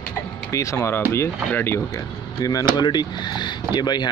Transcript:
Piece हमारा अब ये रेडी हो गया। ये मैनुअलिटी ये भाई।